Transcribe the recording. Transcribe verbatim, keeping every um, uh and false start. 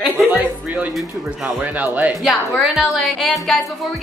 We're like real YouTubers now. We're in L A. Yeah, we're in L A. And guys, before we